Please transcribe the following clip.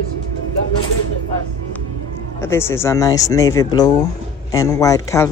This is a nice navy blue and white Calvin.